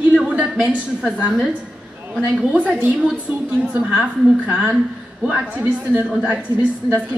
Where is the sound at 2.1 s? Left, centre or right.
Centre.